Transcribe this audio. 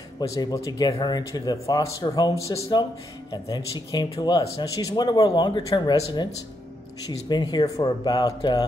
Was able to get her into the foster home system, and then she came to us. Now, she's one of our longer-term residents. She's been here for about